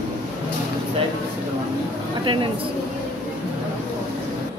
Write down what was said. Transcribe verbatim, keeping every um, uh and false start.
Attendance.